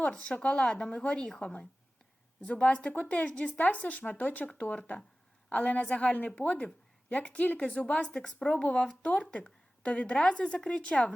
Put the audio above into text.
Торт з шоколадом і горіхами. Зубастику теж дістався шматочок торта. Але на загальний подив, як тільки Зубастик спробував тортик, то відразу закричав.